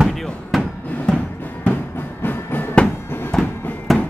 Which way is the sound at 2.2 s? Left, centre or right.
Left.